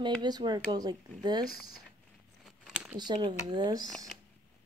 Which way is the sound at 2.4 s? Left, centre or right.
Centre.